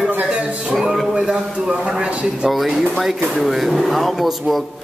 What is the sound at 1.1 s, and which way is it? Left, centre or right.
Speech, centre.